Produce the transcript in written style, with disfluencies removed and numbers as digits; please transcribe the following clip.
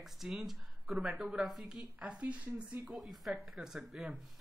Exchange chromatography की efficiency को effect कर सकते हैं।